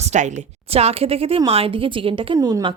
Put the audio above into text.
স্টাইলে। চা খেতে খেতে মা এদিকে চিকেনটাকে নুন মাখিয়ে।